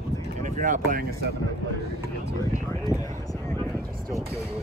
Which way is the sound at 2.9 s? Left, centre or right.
Centre.